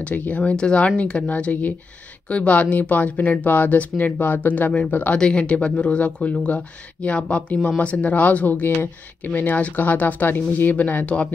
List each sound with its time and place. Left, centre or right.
0.1 s speech: left
5.1 s speech: centre